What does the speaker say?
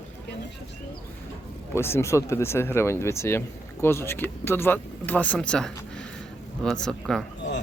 По 750 гривень, дивіться, є. Козочки. То два самця. Два цапка.